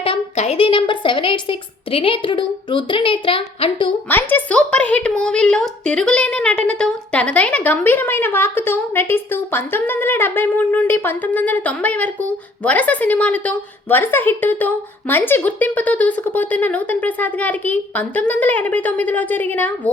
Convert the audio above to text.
ఖైదీ number 786, Trinetrudu, Rudranetra అంటూ మంచి super hit మూవీల్లో తిరుగులేని నటనతో తనదైన గంభీరమైన వాక్కుతో నటిస్తూ 1973 నుండి 1990 వరకు వరుస సినిమాలతో వరుస హిట్టులతో మంచి గుర్తింపుతో దూసుకుపోతున్న నూతన్ ప్రసాద్ గారికి 1989లో జరిగిన